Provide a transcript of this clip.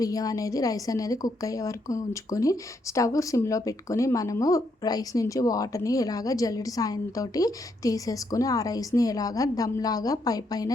బియ్యం అనేది రైస్ అనేది కుక్ అయ్యే వరకు ఉంచుకొని స్టవ్ సిమ్లో పెట్టుకొని మనము రైస్ నుంచి వాటర్ని ఇలాగ జల్లెడ సాయంతో తీసేసుకుని ఆ రైస్ని ఇలాగ దమ్లాగా పై పైన.